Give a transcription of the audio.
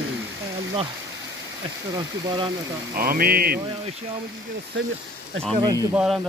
اے اللہ، اَسہِ کر رحمتِ باران عطا۔ آمیٖن۔ خدایا، أسۍ چھِ آمٕتۍ وٕنکیٚنَس سٔمِتھ، اَسہِ کر رحمتِ باران۔